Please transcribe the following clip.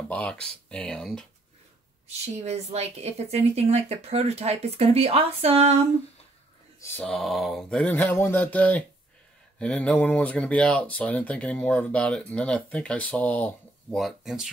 Box, and she was like, if it's anything like the prototype, it's going to be awesome. So they didn't have one that day. They didn't know when one was going to be out, so I didn't think any more about it. And then I think I saw, what, Instagram.